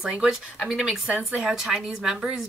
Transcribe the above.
Language. I mean, it makes sense they have Chinese members.